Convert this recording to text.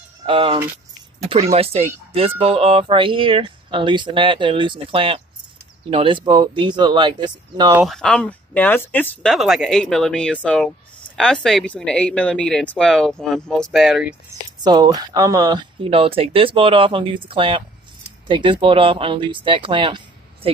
You pretty much take this bolt off right here, unloosen that, then loosen the clamp. You know, this bolt, these look like this. No, I'm now it's that look like an 8 millimeter. So I say between the 8 millimeter and 12 on most batteries. So I'm gonna, you know, take this bolt off, unloose the clamp. Take this bolt off, unloose that clamp. Take